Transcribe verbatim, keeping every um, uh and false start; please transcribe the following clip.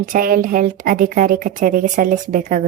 Child health ಅಧಿಕಾರಿ ಕಚೇರಿಗೆ ಸಲ್ಲಿಸಬೇಕಾಗುತ್ತದೆ.